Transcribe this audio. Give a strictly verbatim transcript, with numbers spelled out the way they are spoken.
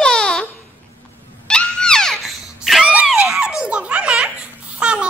Ne? Şöyle diyeceğiz ama sana.